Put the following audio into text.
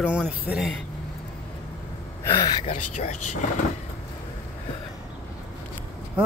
I don't want to fit in. I gotta stretch.